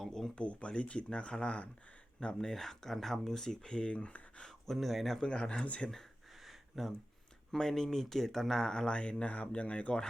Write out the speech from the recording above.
ององค์ปู่ปาริจิตนาคราชนะครับในการทำมิวสิกเพลง วันเหนื่อยนะเพิ่งอาบน้ำเสร็จ นะครับ ไม่ได้มีเจตนาอะไรนะครับ ยังไงก็